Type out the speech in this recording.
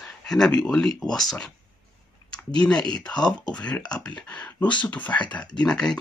هنا بيقول لي وصل. دينا ate half of her apple، نص تفاحتها. دينا كانت.